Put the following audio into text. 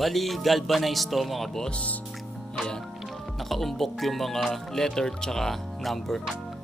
Bali, galvanized to mga boss. Ayan. Nakaumbok yung mga letter tsaka number.